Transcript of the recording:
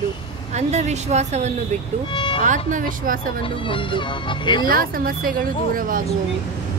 ಅಂಧವಿಶ್ವಾಸವನ್ನು ಬಿಟ್ಟು ಆತ್ಮವಿಶ್ವಾಸವನ್ನು ಹೊಂದು, ಎಲ್ಲ ಸಮಸ್ಯೆಗಳು ದೂರವಾಗುವವು.